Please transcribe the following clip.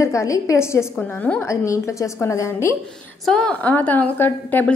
Garlic paste చేసుకున్నాను, అది నేను ఇంట్లో చేసుకున్నదే అండి. సో ఒక టేబుల్